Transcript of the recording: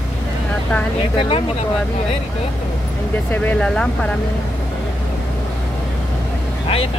Está saliendo el humo todavía. Donde se ve la lámpara, miren.